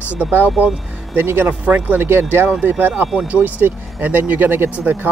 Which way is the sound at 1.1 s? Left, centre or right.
Right.